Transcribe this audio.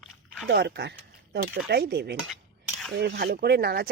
দরকার ততটাই দেবেন। এবার ভালো করে নাড়া।